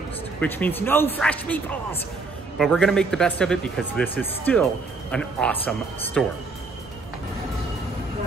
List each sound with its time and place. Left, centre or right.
0.4 s speech: centre